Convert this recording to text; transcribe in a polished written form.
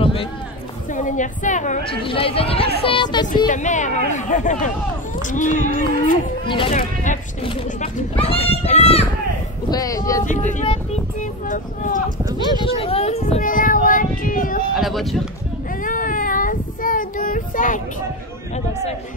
C'est mon anniversaire, hein. Tu dis joyeux anniversaire, Tati. C'est ta mère, hein. Tiens, hop, je t'ai mis du rouge partout. Allez, Ouais, viens. Oui, je vais la voiture. À la voiture? Ah non, ça, dans le sac. Ah, dans le sac.